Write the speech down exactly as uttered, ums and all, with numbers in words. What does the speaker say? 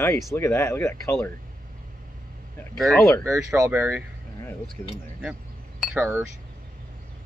Nice. Look at that. Look at that color. That color. Very, Very strawberry. All right, let's get in there. Yep. Cheers.